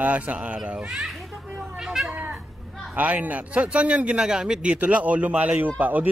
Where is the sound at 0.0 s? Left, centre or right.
Centre.